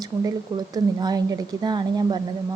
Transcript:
ചൂണ്ടയിൽ കൊളുത്തുന്നില്ല. അതിന്റെ ഇടയ്ക്ക് ഇതാണ് ഞാൻ പറഞ്ഞത്.